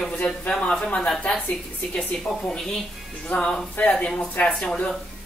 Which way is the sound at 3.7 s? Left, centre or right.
Left.